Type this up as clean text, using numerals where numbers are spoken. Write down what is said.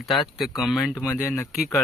ते कमेंटमध्ये नक्की कळवा.